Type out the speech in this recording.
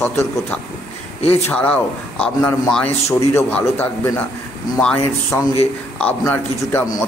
সতর্ক থাকুন। এছাড়াও আপনার মায়ের শরীরও ভালো থাকবে না, মায়ের সঙ্গে আপনার কিছুটা।